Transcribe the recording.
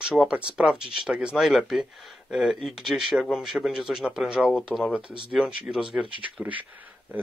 Przyłapać, sprawdzić, tak jest najlepiej i gdzieś jak wam się będzie coś naprężało, to nawet zdjąć i rozwiercić któryś.